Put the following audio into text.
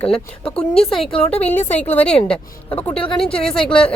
അപ്പോൾ കുഞ്ഞ് സൈക്കിൾ തൊട്ട് വലിയ സൈക്കിൾ വരെ ഉണ്ട്. അപ്പോൾ കുട്ടികൾക്കാണെങ്കിൽ ചെറിയ സൈക്കിൾ.